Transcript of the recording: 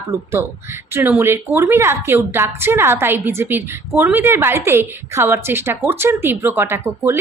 লুপ্ত। তৃণমূলের কর্মীরা কেউ ডাকছে না, তাই বিজেপির কর্মীদের বাড়িতে খাওয়ার চেষ্টা করছেন। তীব্র কটাক্ষ করলেন।